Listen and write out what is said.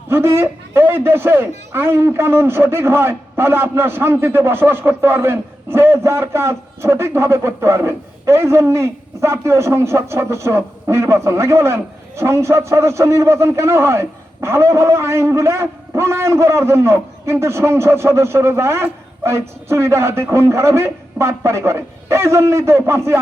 যদি এই দেশে আইন কানুন সঠিক হয় তাহলে আপনার শান্তিতে বসবাস করতে পারবেন, যে যার কাজ সঠিকভাবে করতে পারবেন। এই জন্যই জাতীয় সংসদ সদস্য নির্বাচন, নাকি বলেন? সংসদ সদস্য নির্বাচন কেন হয়? ভালো ভালো আইনগুলা প্রণয়ন করার জন্য। কিন্তু সংসদ সদস্যরা যায় ওই চুরি ডাকাতি, খুন খারাপি, বাটপারি করে। এই জন্যই তো 5ই।